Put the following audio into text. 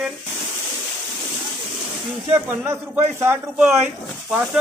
350 रुपये, 60 रुपये, 65.